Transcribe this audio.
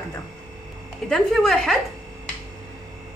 هكذا. إذا في واحد.